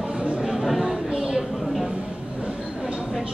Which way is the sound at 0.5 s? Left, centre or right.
Centre.